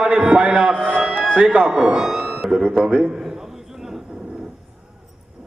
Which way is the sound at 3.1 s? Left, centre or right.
Centre.